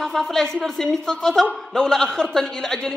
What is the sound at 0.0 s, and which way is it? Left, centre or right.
A woman's voice, centre.